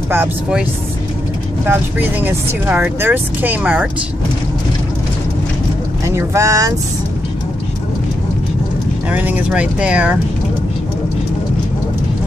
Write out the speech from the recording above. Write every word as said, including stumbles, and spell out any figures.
Bob's voice, Bob's breathing is too hard. There's Kmart. And your Vons. Everything is right there.